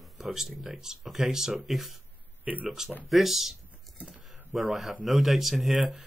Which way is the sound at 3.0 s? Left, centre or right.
Centre.